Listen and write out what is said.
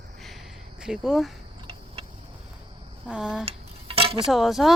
그리고 무서워서.